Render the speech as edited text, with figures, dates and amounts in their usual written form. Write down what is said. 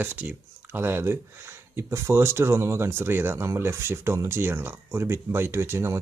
Left ചെയ്യും. അതായത് ഇപ്പോൾ ഫസ്റ്റ് റോ നമ്മൾ കൺസിഡർ ചെയ്താൽ നമ്മൾ ലെഫ്റ്റ് ഷിഫ്റ്റ് ഒന്നും ചെയ്യണില്ല, ഒരു ബിറ്റ് ബൈറ്റ് വെച്ച് നമ്മൾ.